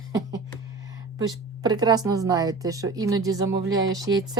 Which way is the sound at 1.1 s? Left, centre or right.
Centre.